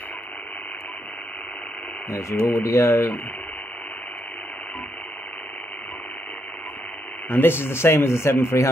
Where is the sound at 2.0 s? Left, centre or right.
Left.